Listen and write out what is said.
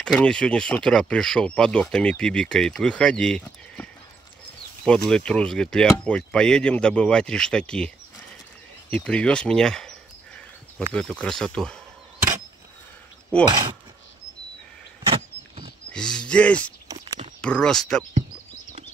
Ко мне сегодня с утра пришел, под окнами пибикает. Выходи, подлый трус, говорит, Леопольд, поедем добывать рештаки. И привез меня вот в эту красоту. О! Здесь просто.